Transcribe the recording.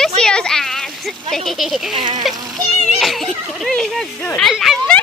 See those ads? What are you guys doing?